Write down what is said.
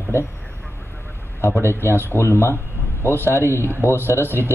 આપણે ત્યાં સ્કૂલમાં બહુ સારી, બહુ સરસ રીતે.